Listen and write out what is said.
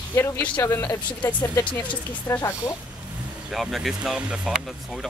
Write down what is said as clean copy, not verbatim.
Ja również chciałbym przywitać serdecznie wszystkich strażaków. Wir haben ja gestern Abend erfahren, dass es heute